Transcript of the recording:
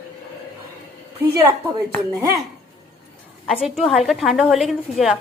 ফ্রিজে রাখতে হবে এর জন্য। হ্যাঁ। আচ্ছা, একটু হালকা ঠান্ডা হলে কিন্তু ফ্রিজে রাখ।